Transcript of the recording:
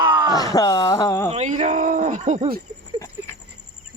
മൈരാ.